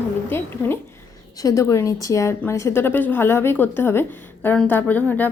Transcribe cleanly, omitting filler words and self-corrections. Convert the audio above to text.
হলুদ দিয়ে একটুখানি সেদ্ধ করে নিচ্ছি। আর মানে সেদ্ধটা বেশ ভালোভাবেই করতে হবে, কারণ তারপর যখন এটা